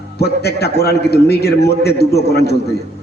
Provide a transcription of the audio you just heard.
প্রত্যেকটা কোরআন কিন্তু মিনিটের মধ্যে দুটো কোরআন চলতে।